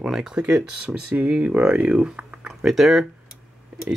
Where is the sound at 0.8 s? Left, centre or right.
Right.